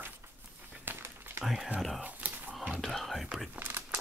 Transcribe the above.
I had a Honda Hybrid.